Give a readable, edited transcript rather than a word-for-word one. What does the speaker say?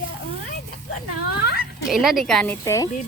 Ay, dako na. Kaila di kanite?